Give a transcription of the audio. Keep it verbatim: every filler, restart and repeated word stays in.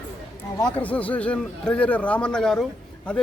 Walkers association treasurer Ramanna గారు. అదే.